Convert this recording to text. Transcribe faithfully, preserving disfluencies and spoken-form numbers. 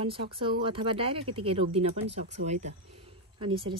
पनि सक्छौ अथवा डाइरेक्ट यतिकै रोपिदिन पनि सक्छौ है त। अनि यसरी।